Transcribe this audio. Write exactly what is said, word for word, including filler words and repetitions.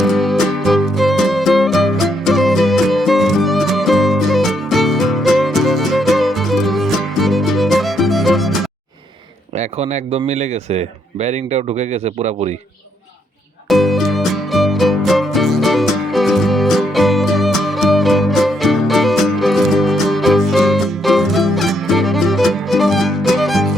এখন একদম মিলে গেছে, ব্যারিংটাও ঢুকে গেছে পুরাপুরি।